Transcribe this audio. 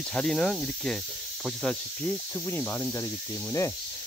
자리는 이렇게 보시다시피 수분이 많은 자리이기 때문에.